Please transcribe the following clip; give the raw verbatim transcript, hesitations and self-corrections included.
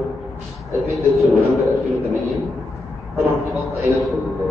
Admitted في نوفمبر ألفين وثمانية. طبعا في غلطه هنا في.